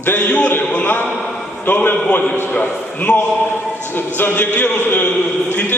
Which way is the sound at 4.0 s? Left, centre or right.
Left.